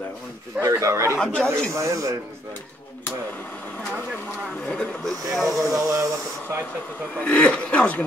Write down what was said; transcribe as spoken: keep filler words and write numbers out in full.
There we go. Ready? I'm judging. Mijn hele leven straks. Mogen we wel uh, wat op de site zetten? Zo I was gonna.